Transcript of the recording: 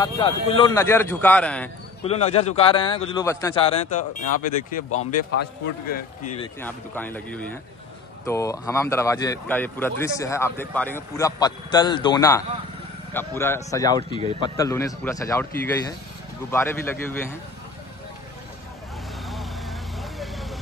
तो कुछ लोग नज़र झुका रहे हैं, कुछ लोग नज़र झुका रहे हैं, कुछ लोग बचना चाह रहे हैं। तो यहाँ पे देखिए बॉम्बे फास्ट फूड की देखिए यहाँ पे दुकानें लगी हुई हैं। तो हमाम दरवाजे का ये पूरा दृश्य है, आप देख पा रहे हैं पूरा पत्तल दोना का पूरा सजावट की गई, पत्तल दोने से पूरा सजावट की गई है, गुब्बारे भी लगे हुए हैं।